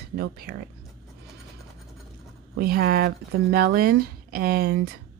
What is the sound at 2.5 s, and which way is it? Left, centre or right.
Speech, right.